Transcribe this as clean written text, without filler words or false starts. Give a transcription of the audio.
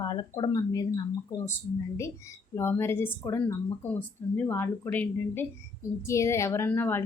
వాళ్ళకు కూడా మన మీద నమ్మకం వస్తుందండి. లవ్ మ్యారేజెస్ కూడా నమ్మకం వస్తుంది. వాళ్ళు కూడా ఏంటంటే ఇంకే ఎవరన్నా వాళ్ళు.